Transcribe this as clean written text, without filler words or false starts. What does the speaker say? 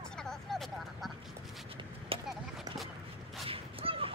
심하고 슬로우 와봐. 와봐.